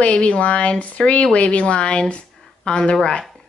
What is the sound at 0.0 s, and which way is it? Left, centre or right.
Speech, left.